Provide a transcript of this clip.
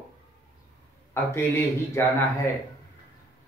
अकेले ही जाना है।